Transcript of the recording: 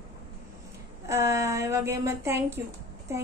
ඒ වගේම thank you.